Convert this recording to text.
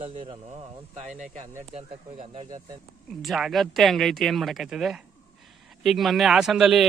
ಅಲ್ಲಿರೋನು ಅವ್ನ ತಾಯಿನಾಕೆ 12 ಜನ ತಕ್ಕ ಹೋಗಿ 12 ಜನ. ಜಗತ್ತೇ ಹಂಗೈತಿ, ಏನು ಮಾಡೋಕ್ಕಾಯ್ತದೆ? ಈಗ ಮೊನ್ನೆ ಹಾಸನದಲ್ಲಿ.